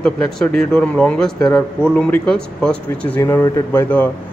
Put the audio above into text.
The flexor digitorum longus, there are four lumbricals. First, which is innervated by the